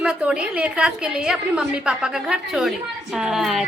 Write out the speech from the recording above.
मैं तोड़ी लेखराज के लिए अपने मम्मी पापा का घर छोड़ी। हाँ।